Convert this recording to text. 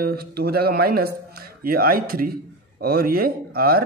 तो हो जाएगा माइनस ये I3 और ये R।